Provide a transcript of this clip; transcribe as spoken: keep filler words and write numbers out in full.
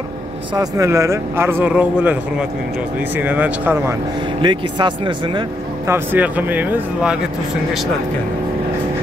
Sosnalari arzonroq bo'ladi, hurmatli mijozlar, esinglardan chiqarmang. Lekin sosnasini tavsiya qilmaymiz, lagi to'singa ishlatgan.